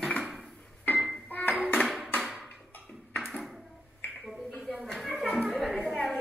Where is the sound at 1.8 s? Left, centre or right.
Centre.